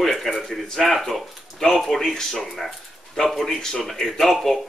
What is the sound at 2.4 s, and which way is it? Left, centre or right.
Speech, centre.